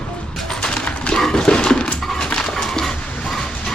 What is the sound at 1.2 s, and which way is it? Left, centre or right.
Dog, centre.